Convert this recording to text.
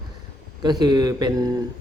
ก็คือเป็น